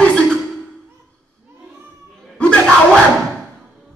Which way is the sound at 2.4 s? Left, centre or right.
Centre.